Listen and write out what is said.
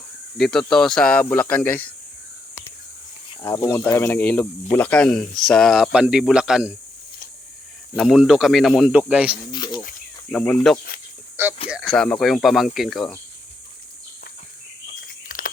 Dito to sa Bulacan, guys. Pumunta kami ng ilog Bulacan, sa Pandi Bulacan. Namundo kami, namundok, guys. Namundok. Kasama ko yung pamangkin ko.